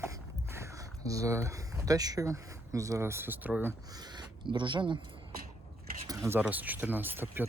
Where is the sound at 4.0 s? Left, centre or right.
Right.